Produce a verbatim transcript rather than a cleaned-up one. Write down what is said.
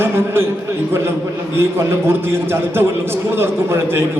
ഉണ്ട്. ഈ കൊല്ലം ഈ കൊല്ലം പൂർത്തീകരിച്ച് അടുത്ത കൊല്ലം സ്കൂൾ തുറക്കുമ്പോഴത്തേക്കും.